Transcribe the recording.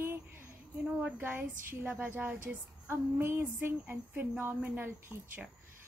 You know what guys, Sheela Bajaj is amazing and phenomenal teacher.